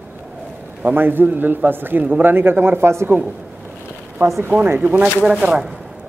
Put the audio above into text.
वमा युज़िल्लुल फ़ासिक़ीन, गुमराह नहीं करता मगर फासिकों को। फासिक कौन है? जो गुनाह कबीरा कर रहा है।